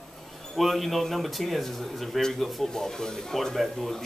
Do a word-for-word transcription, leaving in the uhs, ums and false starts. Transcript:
Well, you know, number ten is a, is a very good football player, and the quarterback do a